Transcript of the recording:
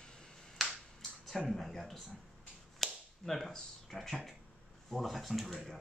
10 Vanguard to Sam. No pass. Drive check. All effects onto rear guard.